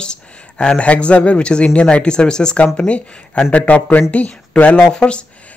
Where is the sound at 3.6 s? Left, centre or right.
Left.